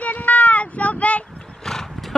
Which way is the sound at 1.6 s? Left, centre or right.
Centre.